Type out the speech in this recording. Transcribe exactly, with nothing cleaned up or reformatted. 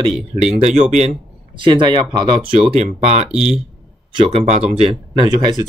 里零的右边，现在要跑到九点八一，九跟八中间，那你就开始。